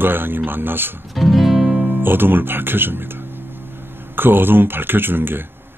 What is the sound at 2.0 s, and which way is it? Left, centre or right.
Speech, right.